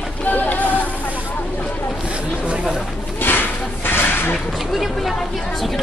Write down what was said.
Cikgu, dia punya kaki.